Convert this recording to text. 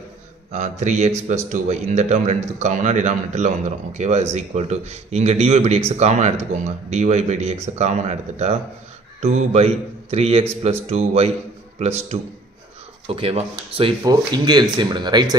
3x plus 2y. இந்த term ரெண்டுத்துக்கு காமனாக டினாமினேட்டரில் வந்துடும், ஓகேவா? Is equal to, இங்கே dy by dx காமனாக எடுத்துக்கோங்க. Dy by dx காமனாக எடுத்துட்டா 2 by 3x plus 2y plus 2, ஓகேவா? ஸோ இப்போது இங்கே எல்சிஎம் எடுங்க, ரைட்.